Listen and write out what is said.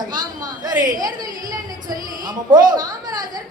ஆமா. சரி. தேர்தல் இல்லைன்னு சொல்லி ஆமா போ. காமராஜர்.